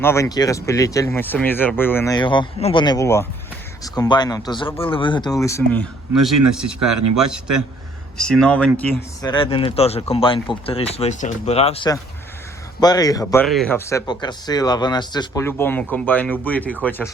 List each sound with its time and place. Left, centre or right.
0.0 s speech: centre
6.8 s speech: right
7.2 s speech: centre